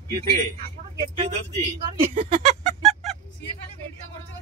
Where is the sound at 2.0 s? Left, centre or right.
Right.